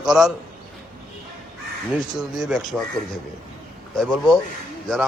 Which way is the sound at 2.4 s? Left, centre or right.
Centre.